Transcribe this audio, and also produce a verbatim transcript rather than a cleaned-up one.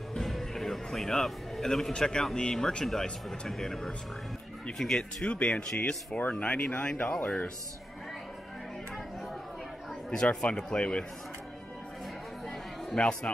Gotta go clean up, and then we can check out the merchandise for the tenth anniversary. You can get two Banshees for ninety-nine dollars. These are fun to play with. Mouse not.